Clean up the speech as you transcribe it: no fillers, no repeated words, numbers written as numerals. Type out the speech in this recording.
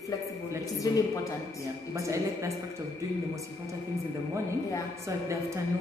Flexible. It is really important. Yeah, but I like the aspect of doing the most important things in the morning. Yeah. So at the afternoon.